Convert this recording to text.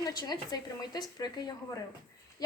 Чинити цей прямий тиск, про який я говорила.